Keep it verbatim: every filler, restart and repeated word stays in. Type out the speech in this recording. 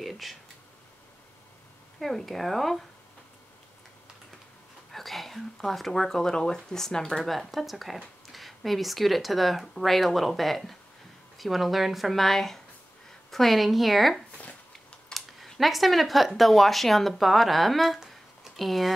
There we go. Okay, I'll have to work a little with this number, but that's okay. Maybe scoot it to the right a little bit if you want to learn from my planning here. Next, I'm gonna put the washi on the bottom and